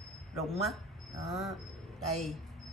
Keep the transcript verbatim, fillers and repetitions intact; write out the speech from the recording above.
Rụng á. Đó, đây.